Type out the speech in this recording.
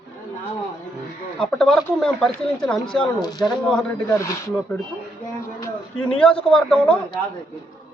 అప్పటి వరకు మేము పరిశీలించిన అంశాలను జగన్మోహన్ రెడ్డి గారి దృష్టిలో పెడుతూ ఈ నియోజకవర్గంలో.